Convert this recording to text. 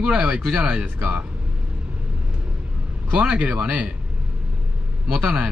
ぐらいは行くじゃないですか。食わなければね、持たない。